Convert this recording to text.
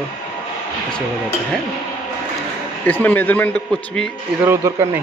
ऐसे हो जाता है। इसमें मेजरमेंट कुछ भी इधर उधर का नहीं।